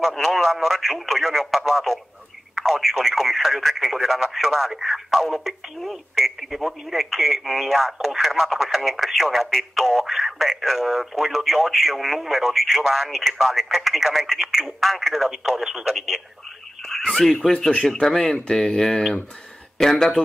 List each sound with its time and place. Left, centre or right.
0.0 s speech: centre
17.1 s speech: centre
17.5 s speech: centre